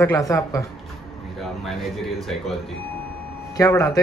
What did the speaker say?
Class है आपका? मेरा मैनेजरियल साइकोलॉजी। क्या पढ़ाते?